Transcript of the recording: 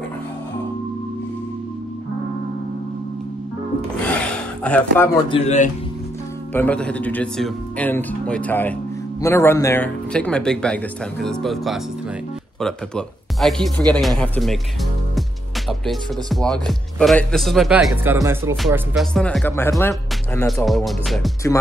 I have 5 more to do today, but I'm about to head to jiu-jitsu and Muay Thai. I'm gonna run there. I'm taking my big bag this time because it's both classes tonight. What up, Piplup? I keep forgetting I have to make updates for this vlog, but this is my bag. It's got a nice little fluorescent vest on it. I got my headlamp, and that's all I wanted to say.